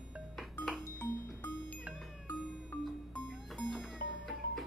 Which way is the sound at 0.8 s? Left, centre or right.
Left.